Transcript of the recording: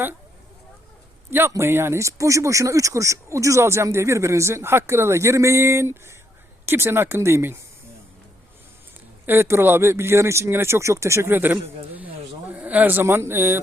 Yapmayın yani. Hiç boşu boşuna 3 kuruş ucuz alacağım diye birbirinizin hakkına da girmeyin. Kimsenin hakkını da yemeyin. Evet Birol abi, bilgilerin için yine çok çok teşekkür ederim. Teşekkür ederim her zaman. Her zaman.